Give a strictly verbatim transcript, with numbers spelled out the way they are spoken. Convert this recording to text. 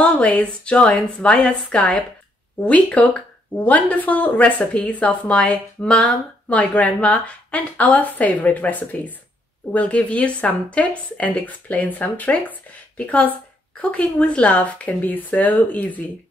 Always joins via Skype. We cook wonderful recipes of my mom, my grandma, and our favorite recipes. We'll give you some tips and explain some tricks because cooking with love can be so easy.